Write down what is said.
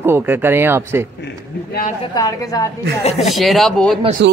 को करें आपसे। तार के साथ ही। शेरा बहुत मशहूर।